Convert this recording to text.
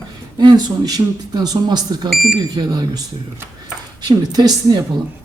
En son işim bittikten sonra Mastercard'ı bir kere daha gösteriyorum. Şimdi testini yapalım.